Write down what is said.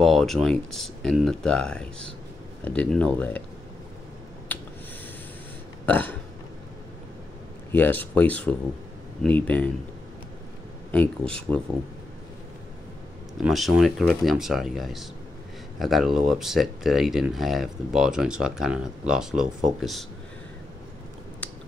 Ball joints in the thighs. I didn't know that. He has waist swivel, knee bend, ankle swivel. Am I showing it correctly? I'm sorry, guys. I got a little upset that he didn't have the ball joint, so I kind of lost a little focus.